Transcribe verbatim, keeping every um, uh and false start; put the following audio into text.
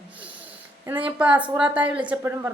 എന്ന് ഞാൻ ഇപ്പോൾ അസൂറാത്തായി വിളിച്ചപ്പോഴും പറഞ്ഞു.